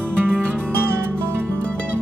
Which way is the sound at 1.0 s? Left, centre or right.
Right.